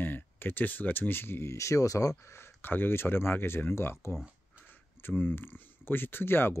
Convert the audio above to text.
개체수가 증식이 쉬워서 가격이 저렴하게 되는 것 같고, 좀 꽃이 특이하고.